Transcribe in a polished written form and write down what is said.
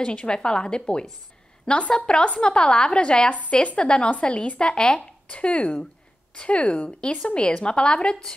A gente vai falar depois. Nossa próxima palavra, já é a sexta da nossa lista, é to. To, isso mesmo, a palavra to.